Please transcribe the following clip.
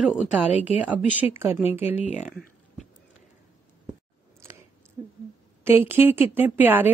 उतारेंगे अभिषेक करने के लिए। देखिए कितने प्यारे।